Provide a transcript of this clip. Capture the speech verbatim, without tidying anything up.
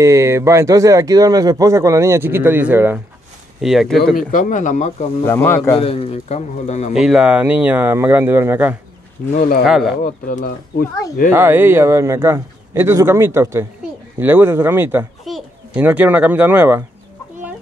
Eh, va, entonces aquí duerme su esposa con la niña chiquita, uh-huh. Dice, ¿verdad? Y aquí yo mi cama es la hamaca. No la hamaca. En, en cama, solo en la hamaca. Y la niña más grande duerme acá. No, la, ah, la, la otra, la... Uy, ella. Ah, ella duerme acá. ¿Esta es su camita usted? Sí. ¿Y le gusta su camita? Sí. ¿Y no quiere una camita nueva? No.